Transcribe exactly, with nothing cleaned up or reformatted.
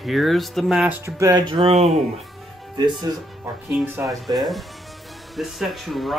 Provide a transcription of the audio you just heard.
Here's the master bedroom. This is our king size bed. This section right